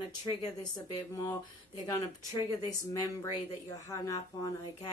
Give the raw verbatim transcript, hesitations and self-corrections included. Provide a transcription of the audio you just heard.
Trigger this a bit more. They're going to trigger this memory that you're hung up on, okay?